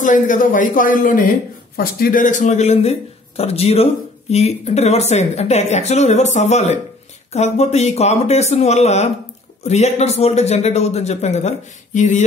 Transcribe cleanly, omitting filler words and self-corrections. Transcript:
అయింది కదా, why కాయిల్లోని first ఈ డైరెక్షన్లోకి వెళ్ళింది, తర్వాత జీరో ఈ అంటే రివర్స్ అయింది. అంటే యాక్చువల్గా రివర్స్ అవ్వాలి, కాకపోతే ఈ కామ్యుటేషన్ వల్ల reactors voltage generate అవుతుందని చెప్పాం కదా, ఈ.